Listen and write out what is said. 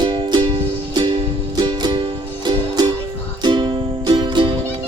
(no speech)